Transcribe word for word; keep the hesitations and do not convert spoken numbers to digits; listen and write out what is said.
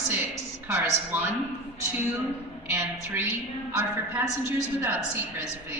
Six. Cars one, two, and three are for passengers without seat reservation.